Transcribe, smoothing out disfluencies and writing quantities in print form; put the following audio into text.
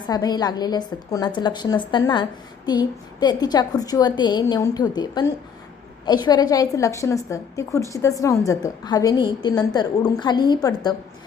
साहेबही लागलेले असतात. कोणाचं लक्ष नसताना ती ते तिच्या खुर्चीवर ते नेऊन ठेवते, पण ऐश्वर्याच्या आईचं लक्ष नसतं, ते खुर्चीतच राहून जातं. हवेनी ते नंतर उडून खालीही पडतं.